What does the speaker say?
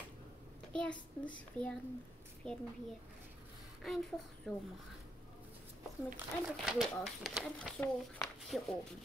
Erstens werden wir einfach so machen. Damit es einfach so aussieht. Einfach so hier oben.